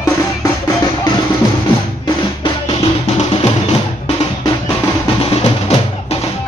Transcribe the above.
(no speech)